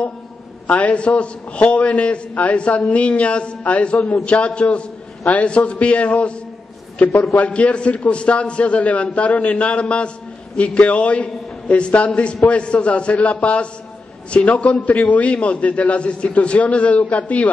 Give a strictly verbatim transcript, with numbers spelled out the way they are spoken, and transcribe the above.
A esos jóvenes, a esas niñas, a esos muchachos, a esos viejos que por cualquier circunstancia se levantaron en armas y que hoy están dispuestos a hacer la paz, si no contribuimos desde las instituciones educativas.